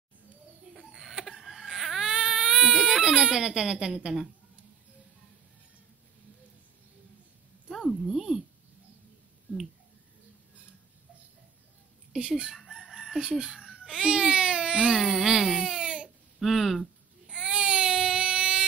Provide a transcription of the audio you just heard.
Tana, tana, tana, tana, tana. Tama. Ay, shush. Ay, shush.